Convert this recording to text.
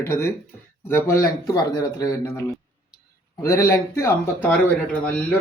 അതേപോലെ ലെങ്ത് പറഞ്ഞാൽ എത്ര വരുന്നുള്ളത്. അപ്പോൾ ഇതിന്റെ ലെങ്ത് 56 വരുന്നുണ്ട്. നല്ലൊരു.